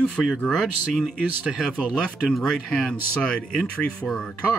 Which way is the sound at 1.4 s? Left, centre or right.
Centre.